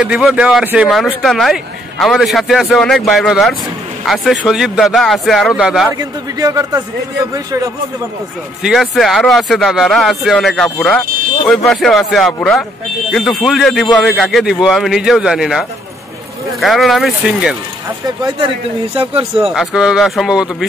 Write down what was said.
দিব, দেওয়ার সেই মানুষটা নাই। আমাদের সাথে আছে অনেক ভাই ব্রাদার্স, আছে সজীব দাদা, আছে আরো দাদা, কিন্তু ভিডিও করতেছি, বিষয়টা বুঝতে পারতেছো। ঠিক আছে, আরো আছে দাদারা, আছে অনেক আপুরা, ওই পাশেও আছে আপুরা। কিন্তু ফুল যে দিব আমি কাকে দিব আমি নিজেও জানি না, কারণ আমি সিঙ্গেল। আজকে কয় তারিখ তুমি হিসাব করছো? আজকে দাদা সম্ভবত 20।